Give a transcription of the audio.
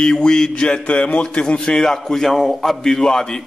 Widget, molte funzionalità a cui siamo abituati.